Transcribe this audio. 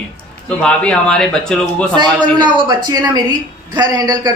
तो भाभी हमारे बच्चे लोगों को संभालती सही बोलूँ ना, वो बच्ची है ना मेरी, घर हैंडल कर।